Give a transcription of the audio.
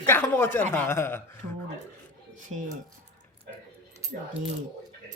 까먹었잖아. 둘, 셋, 넷.